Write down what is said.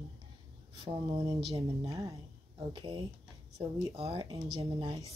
Full moon in Gemini, okay? So we are in Gemini.